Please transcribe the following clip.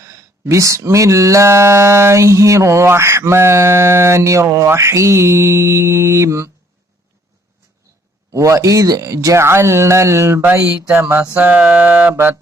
বিসমিল্লাহির রহমানির রহিম। وإذ جعلنا البيت مثابة.